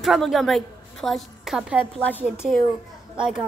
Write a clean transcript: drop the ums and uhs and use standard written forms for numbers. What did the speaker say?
Probably gonna make Cuphead plushie too, like.